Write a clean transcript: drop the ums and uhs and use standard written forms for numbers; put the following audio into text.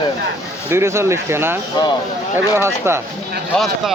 240 টাকা না? এগুলো সস্তা। সস্তা।